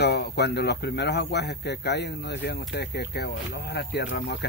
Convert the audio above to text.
Cuando los primeros aguajes que caen, no decían ustedes que qué olor a tierra mojada, que